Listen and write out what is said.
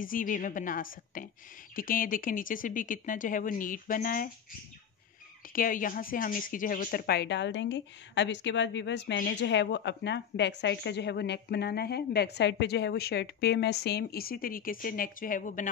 Easy way में बना सकते हैं। ठीक है, ये देखें नीचे से भी कितना जो है वो नीट बना है। ठीक है, यहाँ से हम इसकी जो है वो तरपाई डाल देंगे। अब इसके बाद व्यूअर्स मैंने जो है वो अपना बैक साइड का जो है वो नेक बनाना है। बैक साइड पे जो है वो शर्ट पे मैं सेम इसी तरीके से नेक जो है वो बना।